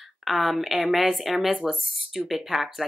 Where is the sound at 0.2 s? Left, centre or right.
Centre.